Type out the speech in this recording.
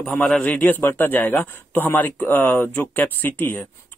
हमारा रेडियस बढ़ता जाएगा तो हमारी जो कैपेसिटी है।